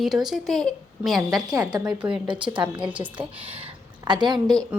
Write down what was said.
ఈరోజైతే మీ అందరికీ అర్థమైపోయి ఉండొచ్చు తమ్నేల్ చూస్తే. అదే అండి.